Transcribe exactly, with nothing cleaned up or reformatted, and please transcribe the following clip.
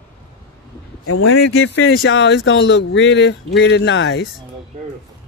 And when it get finished, y'all, it's gonna look really, really nice. Gonna look beautiful.